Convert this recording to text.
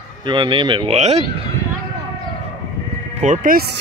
You want to name it what? Porpoise?